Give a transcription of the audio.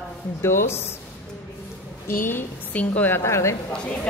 2:05 de la tarde.